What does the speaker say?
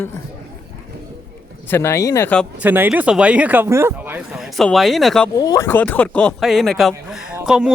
ฉไหนนะครับฉไหนหรือสวัยครับ สวัยนะครับ โอ้ยขอโทษขออภัยนะครับ ข้อมูล